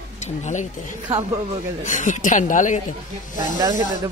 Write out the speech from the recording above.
ठंडा लगते। खाबो गेलै। ठंडा लगते। ठंडा लगते।